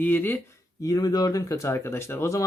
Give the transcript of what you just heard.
Diğeri 24'ün katı arkadaşlar. O zaman